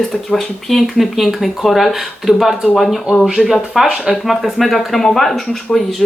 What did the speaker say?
Jest taki właśnie piękny, piękny koral, który bardzo ładnie ożywia twarz. Pomadka jest mega kremowa. Już muszę powiedzieć, że